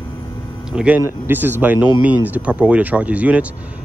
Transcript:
And again, this is by no means the proper way to charge these units.